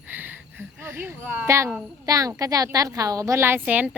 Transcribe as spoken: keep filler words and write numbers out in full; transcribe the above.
จ้างจ้างก็เจ้าตัดเขาก็เบิดหลายแสน.